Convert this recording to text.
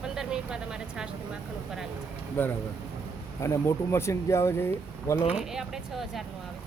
15 મિનિટમાં તમારે છાશથી માખણ ઉપર આવી જાય. બરાબર. અને મોટું મશીન જે આવે છે એ વલણું? એ આપણે 6000નું આવે.